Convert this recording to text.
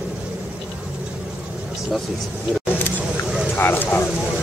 Sausage. Hara.